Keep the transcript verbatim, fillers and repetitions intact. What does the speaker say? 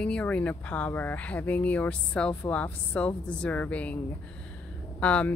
Your inner power, having your self-love, self-deserving, um,